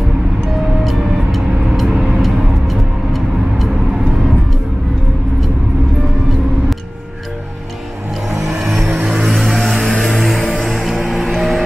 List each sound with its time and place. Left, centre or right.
0.8 s vehicle: centre
8.5 s vehicle: centre
9.0 s vehicle: right
9.6 s vehicle: centre
10.0 s music: centre